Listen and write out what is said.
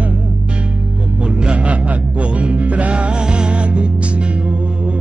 como la contradicción.